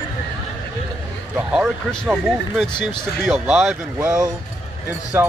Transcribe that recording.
The Hare Krishna movement seems to be alive and well in Sao.